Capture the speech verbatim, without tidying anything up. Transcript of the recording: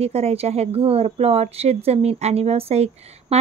करायची आहे. घर, प्लॉट, शेतजमीन आणि व्यावसायिक.